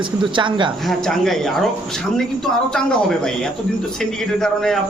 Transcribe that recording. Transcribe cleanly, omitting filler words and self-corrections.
কিন্তু চাঙ্গা। হ্যাঁ, চাঙ্গাই, আরো সামনে কিন্তু আরো চাঙ্গা হবে ভাই। এতদিন তো সিন্ডিকেটের কারণে।